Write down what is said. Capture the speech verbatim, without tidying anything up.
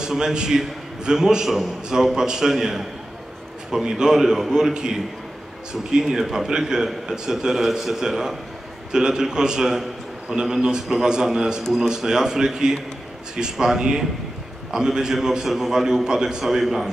Konsumenci wymuszą zaopatrzenie w pomidory, ogórki, cukinię, paprykę, et cetera, et cetera. Tyle tylko, że one będą sprowadzane z północnej Afryki, z Hiszpanii, a my będziemy obserwowali upadek całej branży.